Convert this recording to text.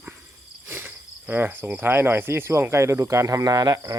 ส่งท้ายหน่อยสิช่วงใกล้ฤดูกาลทำนาแล้ว